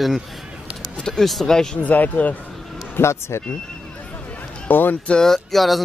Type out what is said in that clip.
Auf der österreichischen Seite Platz hätten. Und ja, da sind